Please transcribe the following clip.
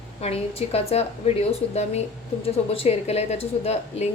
आणि चिकाचा व्हिडिओसुद्धा मी तुमच्यासोबत शेअर केला आहे, त्याचीसुद्धा लिंक.